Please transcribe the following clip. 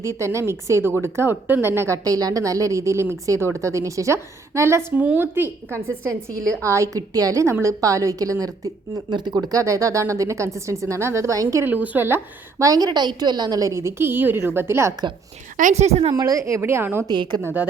തന്നെ മിക്സ് ചെയ്ത് കൊടുക്കുക. ഒട്ടും തന്നെ കട്ടയില്ലാണ്ട് നല്ല രീതിയിൽ മിക്സ് ചെയ്ത് കൊടുത്തതിന് ശേഷം നല്ല സ്മൂത്തി കൺസിസ്റ്റൻസിയിൽ ആയി കിട്ടിയാൽ നമ്മൾ പാലൊഴിക്കൽ നിർത്തി കൊടുക്കുക. അതായത് അതാണ് അതിന്റെ കൺസിസ്റ്റൻസി എന്നാണ്. അതായത് ഭയങ്കര ലൂസും അല്ല ഭയങ്കര ടൈറ്റും അല്ല എന്നുള്ള രീതിക്ക് ഈ ഒരു രൂപത്തിലാക്കുക. അതിനുശേഷം നമ്മൾ എവിടെയാണോ തേക്കുന്നത്,